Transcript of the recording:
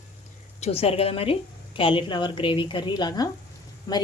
చూసారు కదా మరి cauliflower gravy curry లాగా. మరి.